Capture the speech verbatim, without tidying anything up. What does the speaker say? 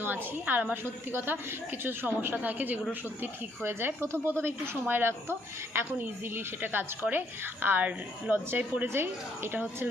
আছি। আর আমার সত্যি কথা কিছু সমস্যা থাকে যেগুলো সত্যি ঠিক হয়ে যায়। প্রথম প্রথম একটু সময় লাগতো, এখন ইজিলি সেটা কাজ করে। আর লজ্জায় পড়ে যাই, এটা হচ্ছে।